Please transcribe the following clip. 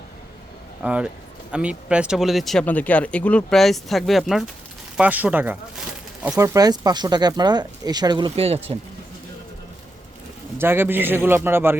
আর আমি প্রাইসটা বলে দিচ্ছি আপনাদেরকে। আর এগুলোর প্রাইস থাকবে আপনার 500 টাকা, অফার প্রাইস 500 টাকায় আপনারা এই শাড়িগুলো পেয়ে যাচ্ছেন। জায়গা বিশেষ এগুলো আপনারা।